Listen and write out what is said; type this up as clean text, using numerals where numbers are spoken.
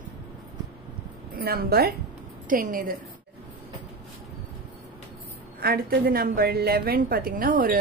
Number 10 இது. அடுத்தது number 11 பார்த்தீங்கன்னா ஒரு